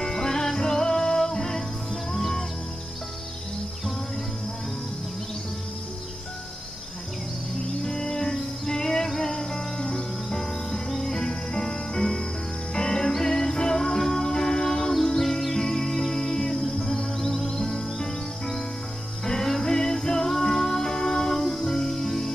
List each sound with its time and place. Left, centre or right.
0.0 s music: centre
2.1 s music: centre
7.8 s music: centre
10.3 s music: centre
13.1 s music: centre